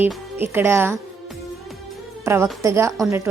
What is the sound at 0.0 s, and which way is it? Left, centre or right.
Speech, centre.